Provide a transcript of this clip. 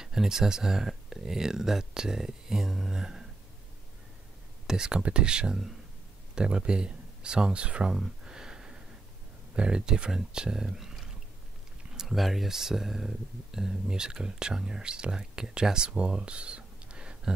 And it says here that in this competition there will be songs from very different various musical genres like jazz waltz.